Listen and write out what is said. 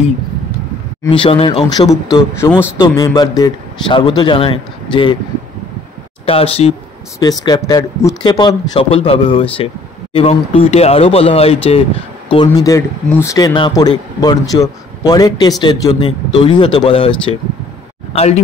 মিশনের অংশভুক্ত সমস্ত মেম্বারদের স্বাগত জানায় যে স্টারশিপ স্পেসক্রাফটের উৎক্ষেপণ সফলভাবে হয়েছে। এবং টুইটে আরও বলা হয় যে কর্মীদের মুষড়ে না পড়ে বরঞ্চ পরের টেস্টের জন্য তৈরি হতে বলা হয়েছে।